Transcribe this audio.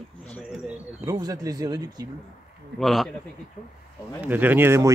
Donc vous êtes les irréductibles. Voilà. Le dernier des.